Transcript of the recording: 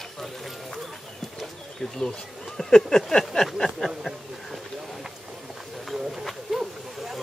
Geht los.